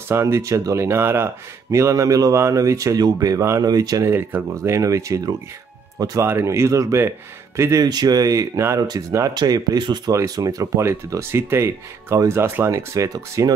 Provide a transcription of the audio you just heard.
Sandića, Dolinara, Milana Milovanovića, Ljube Ivanovića, Nedeljka Gvozdenovića i drugih. Otvaranju izložbe, pridajući joj naročit značaj, prisustvovali su mitropolit Dositej, kao i izaslanik Svetog Sinoda.